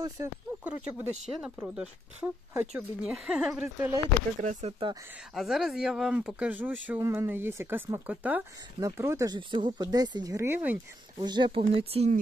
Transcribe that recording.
Ну, коротше, буде ще на продаж. Фу, а чого б і ні? Представляєте, яка красота. А зараз я вам покажу, що у мене є яка смакота на продажі всього по 10 гривень. Уже повноцінні.